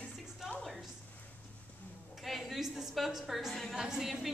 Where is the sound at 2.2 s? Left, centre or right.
Centre.